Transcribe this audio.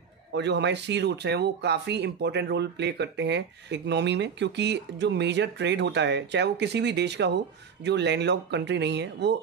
और जो हमारे सी रूट्स हैं वो काफ़ी important role play करते हैं इकोनॉमी में, क्योंकि जो मेजर ट्रेड होता है, चाहे वो किसी भी देश का हो जो लैंडलॉक कंट्री नहीं है, वो।